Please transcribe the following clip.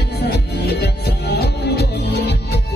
สั่งจากสาวอุบล